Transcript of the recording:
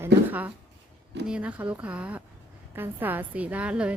นะคะ นี่นะคะลูกค้า กันศาสตร์สี่ด้านเลย